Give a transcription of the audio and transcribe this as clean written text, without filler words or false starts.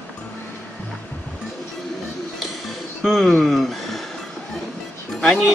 I need